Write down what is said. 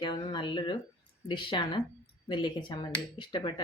നല്ലൊരു ഡിഷാണ് നെല്ലിക്ക ചമ്മന്തി. ഇഷ്ടപ്പെട്ട.